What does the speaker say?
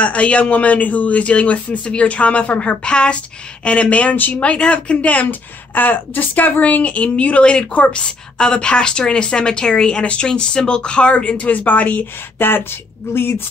A young woman who is dealing with some severe trauma from her past and a man she might have condemned, discovering a mutilated corpse of a pastor in a cemetery and a strange symbol carved into his body that leads